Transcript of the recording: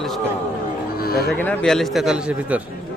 করে বেচা কিনা 42-43-এর ভিতর।